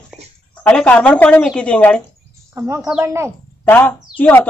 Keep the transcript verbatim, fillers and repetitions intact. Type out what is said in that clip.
અલે કાર્બન કોણે મૂકી હતી ગાડી? અમને ખબર નહીં. તા ચિયો હતો?